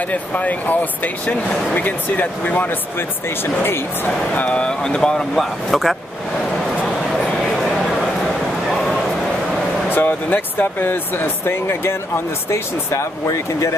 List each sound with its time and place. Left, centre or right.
0.1 s speech: left
4.4 s speech: centre
7.4 s a sound: centre
8.6 s bow-wow: centre
9.8 s speech: left